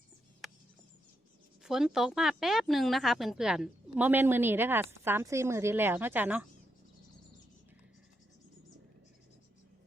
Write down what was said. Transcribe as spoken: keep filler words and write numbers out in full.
ฝนตกมาแป๊บหนึ่งนะคะเพื่อนๆโมเมนต์มือนี้เลยค่ะสามสี่มือที่แล้วเนาะจ้ะเนาะ